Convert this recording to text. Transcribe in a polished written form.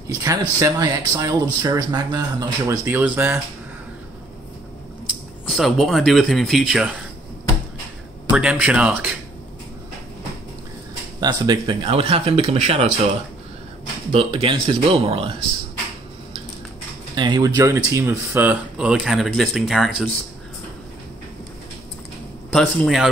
He's kind of semi-exiled on Spherus Magna. I'm not sure what his deal is there. So, what would I do with him in future? Redemption arc. That's the big thing. I would have him become a Shadow Toa, but against his will, more or less. And he would join a team of other kind of existing characters. Personally, I would